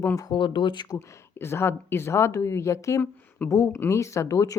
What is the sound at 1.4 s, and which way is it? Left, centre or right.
A woman's voice, left.